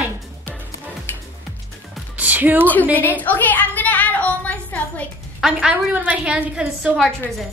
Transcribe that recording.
2 minutes. Okay, I'm going to add all my stuff. I already went my hands because it's so hard to resist.